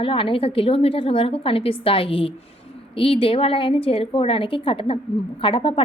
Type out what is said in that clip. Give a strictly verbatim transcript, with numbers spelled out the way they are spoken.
అనేక కిలోమీటర్ల వరకు కనిపిస్తాయి. ఈ దేవాలయాన్ని చేరుకోవడానికి కటన కడప.